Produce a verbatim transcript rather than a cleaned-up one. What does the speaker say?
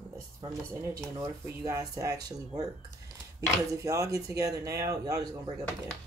From this energy in order for you guys to actually work. Because if y'all get together now, y'all just gonna break up again.